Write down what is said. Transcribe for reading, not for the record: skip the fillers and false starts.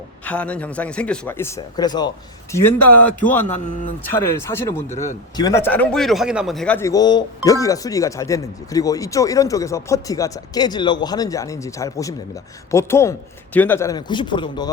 하는 현상이 생길 수가 있어요. 그래서 뒤펜더 교환하는 차를 사시는 분들은 뒤펜더 자른 부위를 확인 한번 해가지고 여기가 수리가 잘 됐는지, 그리고 이쪽 이런 쪽에서 퍼티가 깨지려고 하는지 아닌지 잘 보시면 됩니다. 보통 뒤펜더 자르면 90% 정도가